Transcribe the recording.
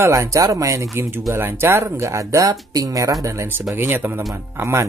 Lancar, main game juga lancar, nggak ada ping merah dan lain sebagainya teman-teman. Aman.